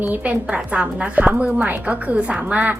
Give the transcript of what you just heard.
นี้เป็นประจำนะคะ มือใหม่ก็คือสามารถ